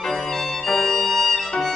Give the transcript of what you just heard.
(no speech)